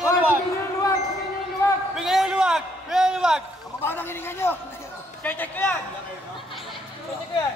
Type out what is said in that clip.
Bigyan niyo ng luwag! Bigyan niyo ng luwag! Bigyan niyo ng luwag! Bigyan niyo ng luwag! Ang babaw ng hininga nyo! Check ko yan! Check ko yan!